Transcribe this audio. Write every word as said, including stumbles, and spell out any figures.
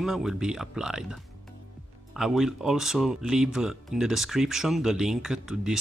Will be applied. I will also leave in the description the link to this.